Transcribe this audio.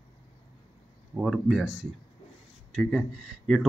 और 82, ठीक है। ये।